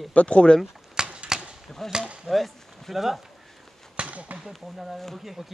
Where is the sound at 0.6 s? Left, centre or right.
Centre.